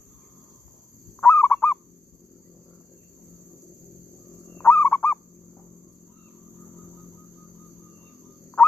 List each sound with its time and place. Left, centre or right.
1.2 s goose: left
4.6 s fowl: left